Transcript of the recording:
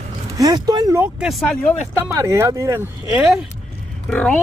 Esto es lo que salió de esta marea, miren, ¿eh?